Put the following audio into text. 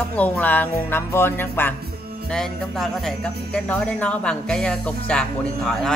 Nguồn là nguồn 5V nha các bạn, nên chúng ta có thể kết nối đến nó bằng cái cục sạc của điện thoại thôi.